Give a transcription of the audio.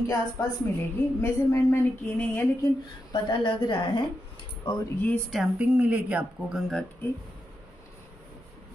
के आसपास मिलेगी। मेजरमेंट मैंने की नहीं है लेकिन पता लग रहा है। और ये स्टैंपिंग मिलेगी आपको गंगा की।